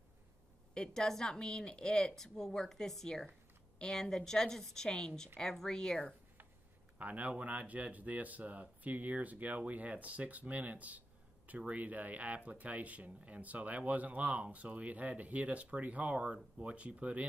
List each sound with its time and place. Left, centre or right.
0.7 s a woman's voice: centre
7.0 s speech: right